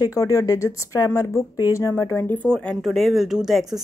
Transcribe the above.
Take out your Digits Primer book, page number 24, and today we'll do the exercise.